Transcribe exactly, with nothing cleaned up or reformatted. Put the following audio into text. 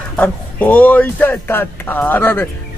আর হইতাই তার তারারে।